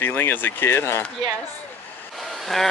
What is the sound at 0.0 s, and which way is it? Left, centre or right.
Speech, left.